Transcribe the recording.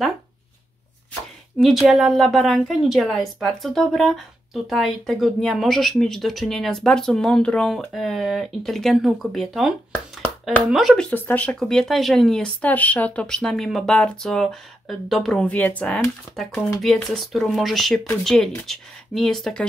Niedziela dla baranka. Niedziela jest bardzo dobra. Tutaj tego dnia możesz mieć do czynienia z bardzo mądrą, inteligentną kobietą. Może być to starsza kobieta, jeżeli nie jest starsza, to przynajmniej ma bardzo dobrą wiedzę, taką wiedzę, z którą może się podzielić. Nie jest taka